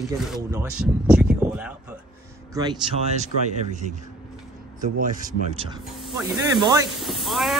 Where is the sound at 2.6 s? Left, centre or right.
Centre.